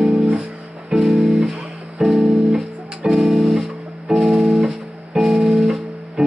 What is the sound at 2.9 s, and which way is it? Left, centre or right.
Music, centre.